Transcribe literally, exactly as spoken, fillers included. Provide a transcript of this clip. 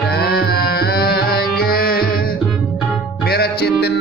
रंग। मेरा चित।